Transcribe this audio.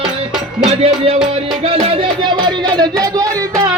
लदे देवारी ग, लदे देवारी ग, लदे द्वारी.